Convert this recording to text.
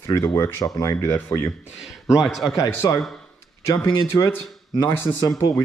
through the workshop, and I can do that for you. Right, okay, so jumping into it, nice and simple.